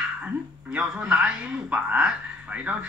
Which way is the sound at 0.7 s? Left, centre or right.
Right.